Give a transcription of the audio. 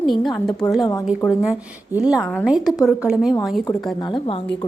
நீங்கள் அந்த பொருளை வாங்கி கொடுங்க. இல்லை அனைத்து பொருட்களுமே வாங்கி கொடுக்கறதுனால வாங்கி.